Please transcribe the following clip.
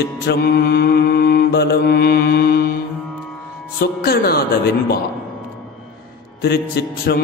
திருச்சிற்றம்பலம். Chokkanatha வெண்பா. திருச்சிற்றம்பலம்.